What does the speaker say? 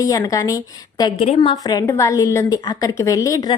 అనగానే దగ్గరే మా ఫ్రెండ్ వాళ్ళ ఇల్లుంది, అక్కడికి వెళ్ళి డ్రెస్.